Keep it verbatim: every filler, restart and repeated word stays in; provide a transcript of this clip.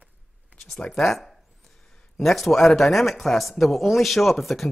just like that. Next, we'll add a dynamic class that will only show up if the